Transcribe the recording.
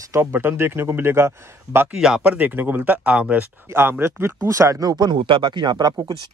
Stop button देखने को मिलेगा। बाकी यहाँ पर देखने को मिलता है आर्मरेस्ट, आर्मरेस्ट भी टू साइड में ओपन होता है। बाकी यहाँ पर आपको कुछ